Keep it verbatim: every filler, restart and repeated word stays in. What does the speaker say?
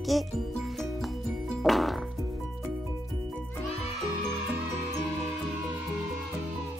き。